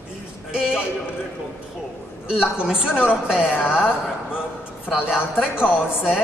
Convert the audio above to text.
E la Commissione europea, fra le altre cose,